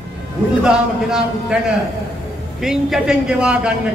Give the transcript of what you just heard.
බුදුදහම ගෙනාපු තැන පින් කැටෙන් ගෙවා ගන්න.